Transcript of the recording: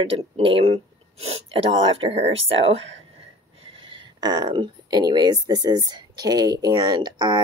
To name a doll after her. So anyways, this is Kay, and I